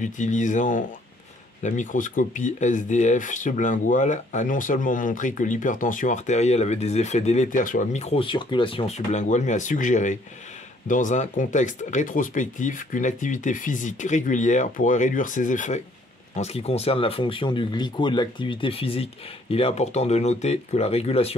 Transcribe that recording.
Utilisant la microscopie SDF sublinguale a non seulement montré que l'hypertension artérielle avait des effets délétères sur la microcirculation sublinguale, mais a suggéré, dans un contexte rétrospectif, qu'une activité physique régulière pourrait réduire ces effets. En ce qui concerne la fonction du glyco et de l'activité physique, il est important de noter que la régulation